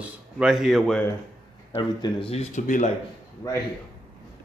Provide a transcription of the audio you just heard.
Right here where everything is. It used to be like right here.